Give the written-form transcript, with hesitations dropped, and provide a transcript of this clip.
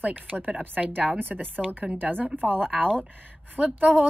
Like flip it upside down so the silicone doesn't fall out. Flip the whole